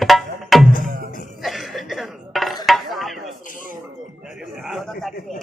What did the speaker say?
Operation.